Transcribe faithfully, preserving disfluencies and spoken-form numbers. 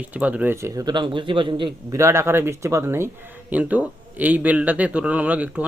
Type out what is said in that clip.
বৃষ্টিপাত রয়েছে। সুতরাং বুঝতেই পারছেন যে বিরাট আকারে বৃষ্টিপাত নেই, কিন্তু এই বেলটাতে তুলনামূলক একটুখানি।